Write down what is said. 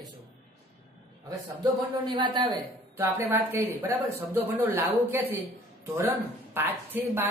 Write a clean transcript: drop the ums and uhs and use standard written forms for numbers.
હવે શબ્દો ભંડોળની વાત આવે તો આપણે વાત કરી, બરાબર? શબ્દો ભંડોળ લાવવું ક્યાંથી? ધોરણ 5 થી 12.